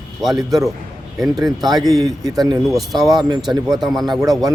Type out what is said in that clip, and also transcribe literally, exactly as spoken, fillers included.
వాళ్ళిద్దరూ ఎంట్రీని తాగి ఇతన్ని నువ్వు వస్తావా, మేము చనిపోతామన్నా కూడా వన్.